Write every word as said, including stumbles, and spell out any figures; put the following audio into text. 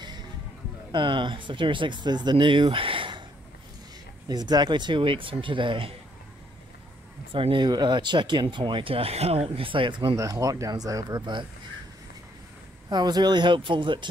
Uh, September sixth is the new, is exactly two weeks from today. It's our new uh, check-in point. Uh, I won't say it's when the lockdown is over, but I was really hopeful that